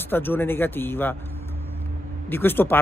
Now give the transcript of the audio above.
Stagione negativa. Di questo parlo.